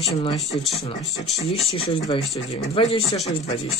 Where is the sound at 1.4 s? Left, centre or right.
Left.